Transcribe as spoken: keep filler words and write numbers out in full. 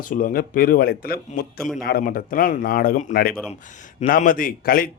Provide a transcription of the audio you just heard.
சொல்லுவாங்க. பெருவளையத்தில் முத்தமிழ் நாடகமன்றத்தினால் நாடகம் நடைபெறும். நமது கலை.